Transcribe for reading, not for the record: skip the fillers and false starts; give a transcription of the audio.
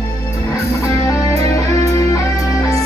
(no speech)